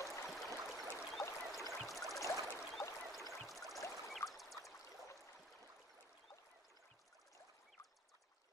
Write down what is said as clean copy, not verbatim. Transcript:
(no speech)